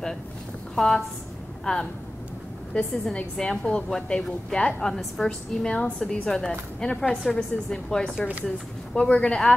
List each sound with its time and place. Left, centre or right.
0.7 s a woman's voice: centre
4.6 s a woman's voice: centre